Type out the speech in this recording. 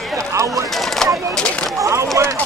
Aue. Aue.